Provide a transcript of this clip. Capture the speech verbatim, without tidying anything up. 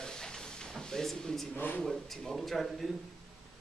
Basically, T-Mobile, what T-Mobile tried to do.